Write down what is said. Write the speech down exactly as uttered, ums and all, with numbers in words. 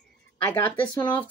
I got this one off.